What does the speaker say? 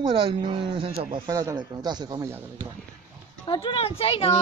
Numero senza fai la telecronaca, dai, sei famiglia telecronaca. Ma tu non sei no.